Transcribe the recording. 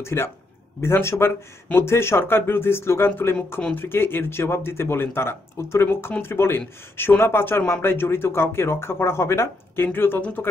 বিরোধীরা। বিধানসভার মধ্যে সরকার বিরোধী স্লোগান তুলে মুখ্যমন্ত্রীকে এর জবাব দিতে বলেন তারা। উত্তরে মুখ্যমন্ত্রী বলেন, সোনা পাচার মামলায় জড়িত কাউকে রক্ষা করা হবে না। কেন্দ্রীয় তদন্তকারী।